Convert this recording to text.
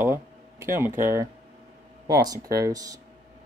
Cale Makar, Lawson Crouse.